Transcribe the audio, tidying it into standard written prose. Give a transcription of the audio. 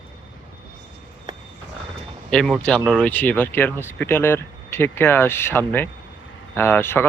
এই মুহূর্তে আমরা রয়েছি এভারকেয়ার হসপিটালের ঠিক সামনে। সকাল।